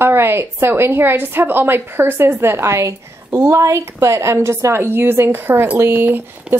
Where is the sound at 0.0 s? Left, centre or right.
Right.